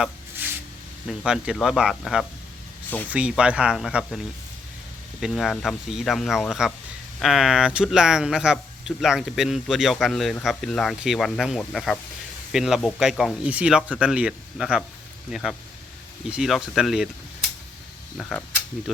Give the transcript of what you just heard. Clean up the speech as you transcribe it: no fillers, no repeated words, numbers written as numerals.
1,700 บาทนะครับ ส่งฟรีปลายทางนะครับ ตัวนี้ จะเป็นงานทำสีดำเงานะครับ ชุดรางนะครับ ชุดรางจะเป็นตัวเดียวกันเลยนะครับ เป็นราง K1 ทั้งหมดนะครับ เป็นระบบไกลกล่อง Easy Lock Stainless นะครับเนี่ยครับ Easy Lock Stainless นะครับมีตัว